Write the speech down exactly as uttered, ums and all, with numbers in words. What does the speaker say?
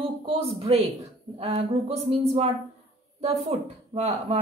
Glucose break. Uh, glucose means what? The food. What